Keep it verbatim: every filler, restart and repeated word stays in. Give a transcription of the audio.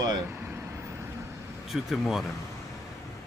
Чути море.